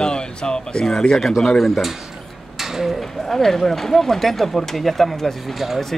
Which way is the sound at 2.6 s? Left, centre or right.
Centre.